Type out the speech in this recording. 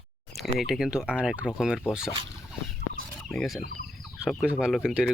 এটা কিন্তু আর এক রকমের পচা, ঠিক আছে? সব কিছু ভালো, কিন্তু।